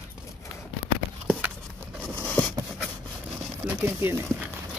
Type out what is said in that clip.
Lo que tiene.